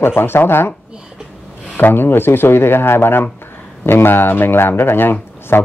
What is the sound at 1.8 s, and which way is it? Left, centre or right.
A man's voice, left.